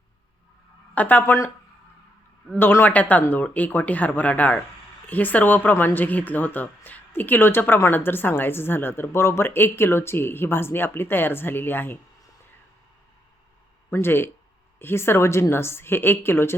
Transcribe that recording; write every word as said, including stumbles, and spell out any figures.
आता आपण दोन वाट्या तांदूळ, एक वाटी हरभरा डाळ हे सर्व प्रमाण जे घेतलं होतं ते किलोच्या प्रमाणात जर सांगायचं झालं तर बरोबर एक किलोची ही भाजणी आपली तयार झालेली आहे. म्हणजे हे सर्व जिन्नस हे एक किलोचे.